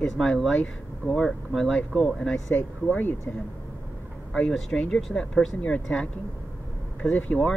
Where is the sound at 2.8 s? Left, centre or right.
Left.